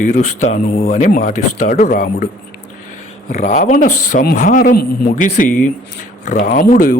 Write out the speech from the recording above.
తీరుస్తాను అని మాటిస్తాడు రాముడు. రావణ సంహారం ముగిసి రాముడు.